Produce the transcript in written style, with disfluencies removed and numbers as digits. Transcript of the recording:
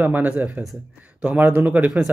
Minus FS है। तो हमारा दोनों का डिफरेंस।